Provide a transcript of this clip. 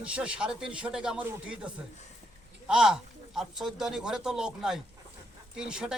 300 350 টাকা আমার উঠিয়ে দিতেছে। হ্যাঁ, আর 14 ঘরে তো লোক নাই, 300 টাকা।